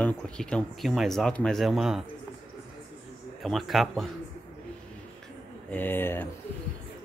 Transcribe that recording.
Aqui que é um pouquinho mais alto, mas é uma capa.